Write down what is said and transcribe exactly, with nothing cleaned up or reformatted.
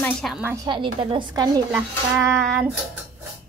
Masak-masak diteruskan, silahkan.